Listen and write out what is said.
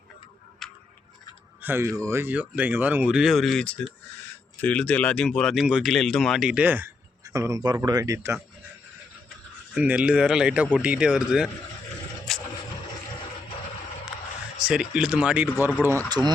ஐயோ ஐயோ, இந்த இங்கே பாருங்க, உருவே உருவிச்சு. இப்போ இழுத்து எல்லாத்தையும் பூராத்தையும் கொக்கியில் இழுத்து மாட்டிக்கிட்டு அப்புறம் புறப்பட வேண்டியது தான். நெல் வேறு லைட்டாக கொட்டிக்கிட்டே வருது. சரி, இழுத்து மாட்டிக்கிட்டு புறப்படுவோம். சும்மா.